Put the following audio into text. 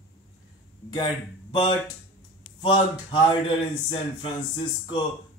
Get butt fucked harder in San Francisco.